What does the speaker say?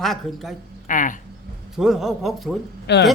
พาขึ้นกัน 0660 เออ